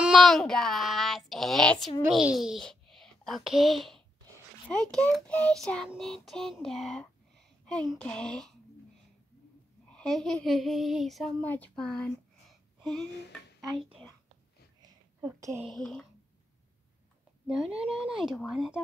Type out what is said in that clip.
Among Us, it's me. Okay, I can play some Nintendo. Okay. Hey, so much fun. I do. Okay. No, no, no, no, I don't want it.